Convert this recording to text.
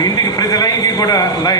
ఇంటికి ప్రతి లైన్కి కూడా.